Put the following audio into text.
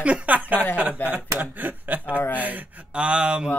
Kind of had a bad feeling. All right.